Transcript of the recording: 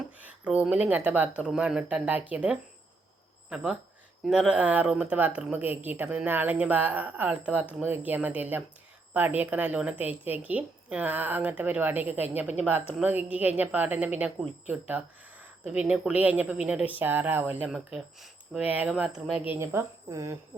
റൂമിൽ ഇങ്ങനത്തെ ബാത്റൂമാണ് കേട്ടോ ഉണ്ടാക്കിയത്. അപ്പോൾ ഇന്ന് റൂമത്തെ ബാത്റൂം കഴുകിയിട്ട്, അപ്പോൾ നാളെ ഇനി ആളത്തെ ബാത്റൂം കഴുകിയാൽ മതിയല്ലോ. അപ്പോൾ അടിയൊക്കെ നല്ലോണം തേച്ചേക്കി അങ്ങനത്തെ പരിപാടിയൊക്കെ കഴിഞ്ഞ്. അപ്പം ഇനി ബാത്റൂം കഴുകി കഴിഞ്ഞപ്പോൾ തന്നെ പിന്നെ കുളിച്ചു കേട്ടോ. അപ്പോൾ പിന്നെ കുളി കഴിഞ്ഞപ്പോൾ പിന്നെ ഒരു ഉഷാറാവുമല്ലോ നമുക്ക്. അപ്പോൾ വേഗം ബാത്റൂം കഴുകി കഴിഞ്ഞപ്പോൾ.